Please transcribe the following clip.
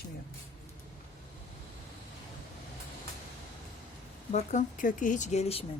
Bakın kökü hiç gelişmemiş.